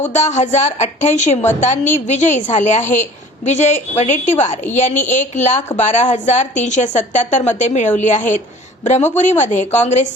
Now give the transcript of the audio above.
14,088 मतांनी विजयी झाले आहे. विजय वडेट्टीवार यांनी 1,12,377 मते मिळवली आहेत. ब्रह्मपुरीमध्ये काँग्रेस.